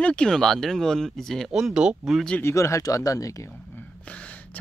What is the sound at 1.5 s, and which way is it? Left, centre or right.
Speech, centre.